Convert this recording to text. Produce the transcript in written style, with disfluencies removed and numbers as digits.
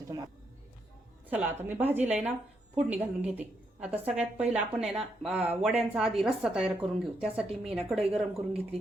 तुम्हाला. चला, आता मी भाजीला आहे ना फोडणी घालून घेते. आता सगळ्यात पहिलं आपण आहे ना वड्यांचा आधी रस्सा तयार करून घेऊ. त्यासाठी मी ना कढई गरम करून घेतली.